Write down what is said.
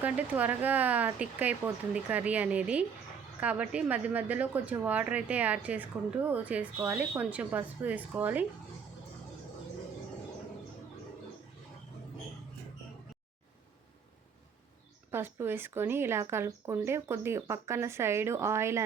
ఎందుకంటే త్వరగా థిక్ అయిపోతుంది కర్రీ అనేది. కాబట్టి మధ్య మధ్యలో కొంచెం వాటర్ అయితే యాడ్ చేసుకుంటూ చేసుకోవాలి. కొంచెం పసుపు వేసుకోవాలి. పసుపు వేసుకొని ఇలా కలుపుకుంటే కొద్దిగా పక్కన సైడు ఆయిల్.